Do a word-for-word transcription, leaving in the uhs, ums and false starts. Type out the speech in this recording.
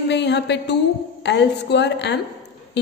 में यहाँ पे two L square M.